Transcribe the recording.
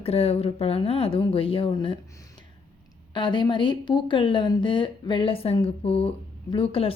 இருக்கிற ஒரு பழம்னா அதுவும் கொய்யா ஒன்று. அதே மாதிரி பூக்களில் வந்து வெள்ளை சங்குப்பூ, ப்ளூ கலர்.